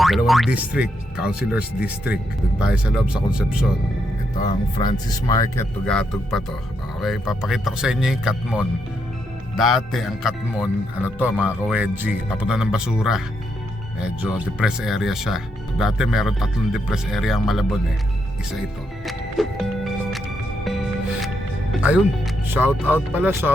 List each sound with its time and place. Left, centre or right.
0.0 s speech: centre
4.8 s speech: centre
19.0 s music: centre
22.5 s speech: centre